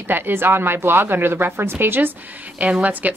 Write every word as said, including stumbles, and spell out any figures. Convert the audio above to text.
That is on my blog under the reference pages, and let's get